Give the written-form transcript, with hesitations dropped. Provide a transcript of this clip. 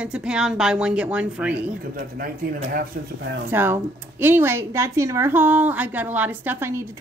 A pound, buy one, get one free. Yeah, it comes out to 19.5 cents a pound. So anyway, that's the end of our haul. I've got a lot of stuff I need to